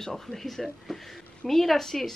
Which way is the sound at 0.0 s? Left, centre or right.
Centre.